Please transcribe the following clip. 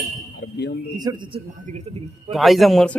गाईजा MERS.